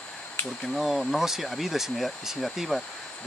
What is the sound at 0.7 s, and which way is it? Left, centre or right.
Speech, centre.